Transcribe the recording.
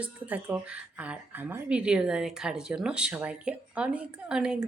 সুস্থ থাকো। আর আমার ভিডিও দেখার জন্য সবাইকে অনেক অনেক।